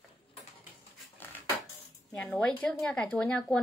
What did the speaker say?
Mẹ nuôi trước nha, cà chua nha cuôn.